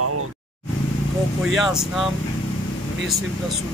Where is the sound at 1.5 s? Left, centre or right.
Centre.